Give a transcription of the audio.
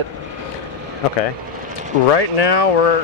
Okay. Right now we're